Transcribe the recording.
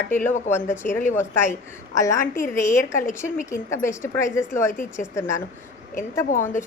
వాటిల్లో ఒక 100 చీరలు వస్తాయి. అలాంటి రేర్ కలెక్షన్ మీకు ఇంత బెస్ట్ ప్రైజెస్లో అయితే ఇచ్చేస్తున్నాను. ఎంత బాగుందో.